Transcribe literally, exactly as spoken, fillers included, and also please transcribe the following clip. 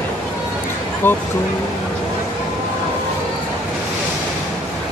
Popcorn.